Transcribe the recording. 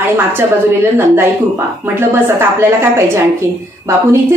आणि मागच्या बाजूला लिहिलं नंदाई कृपा. म्हटलं बस, आता आपल्याला काय पाहिजे आणखी? बापूंनी इथे.